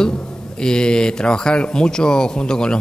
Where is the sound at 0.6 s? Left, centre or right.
Centre.